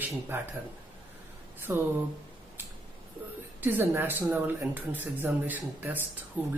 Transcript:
Pattern. So it is a national level entrance examination test who would